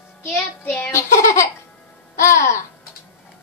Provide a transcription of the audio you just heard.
Get down. Ah.